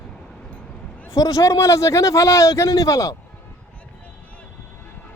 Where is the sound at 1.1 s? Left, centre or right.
Left.